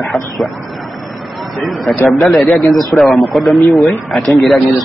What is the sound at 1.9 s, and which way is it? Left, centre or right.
A man's voice, centre.